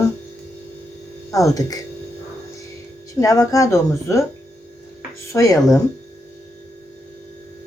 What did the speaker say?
Aldık. Şimdi avokadomuzu soyalım.